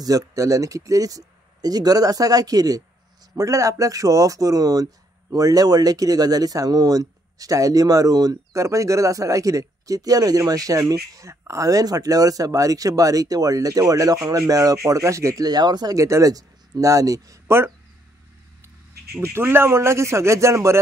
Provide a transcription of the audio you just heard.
जगतले आनी कितले दीस हेजी गरज आसा काय कितें? म्हटल्यार आपल्याक शो ऑफ करून व्हडले व्हडले कितें गजाली सांगून स्टायली मारून करपाची गरज आसा काय कितें? चिंतया न्हू हेजेर मातशें आमी. हांवें फाटल्या वर्सा बारीकशे बारीक ते व्हडले ते व्हडल्या लोकां वांगडा मेळ्ळो, पॉडकास्ट घेतले, ह्या वर्सा घेतलेच ना न्ही, पण तुल्ला म्हणना की सगळेच जाण बरे.